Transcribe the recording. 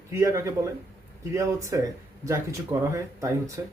ক্রিয়া কাকে বলে? ক্রিয়া হচ্ছে যা কিছু করা হয় তাই হচ্ছে।